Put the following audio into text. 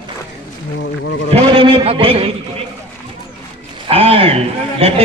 And that.